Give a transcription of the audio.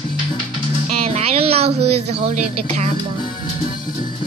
And I don't know who is holding the camera.